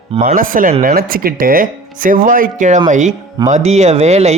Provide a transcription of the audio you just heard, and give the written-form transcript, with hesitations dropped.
மனசில் நினச்சிக்கிட்டு செவ்வாய்க்கிழமை மதிய வேளை.